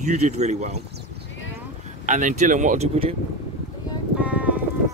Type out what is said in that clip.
You did really well. Yeah. And then Dylan, what did we do?